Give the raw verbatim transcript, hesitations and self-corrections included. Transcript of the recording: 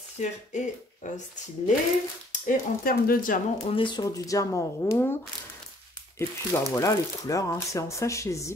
Cire et euh, stylet. Et en termes de diamant, on est sur du diamant rond. Et puis bah voilà les couleurs, hein, c'est en sachet zip.